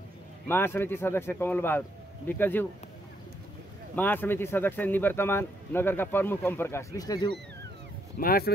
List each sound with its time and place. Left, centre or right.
0.5 s speech: centre
3.9 s speech: centre
8.2 s speech: left